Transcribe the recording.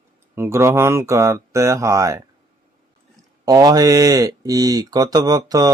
গ্রহণ করতে হয়। অহে ই কত ভক্ত।